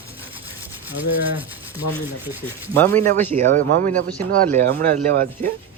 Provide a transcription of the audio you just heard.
હવે મામીના પછી. મામીના પછી. હવે મામીના પછી ન લે, હમણાં જ લેવા જ છે.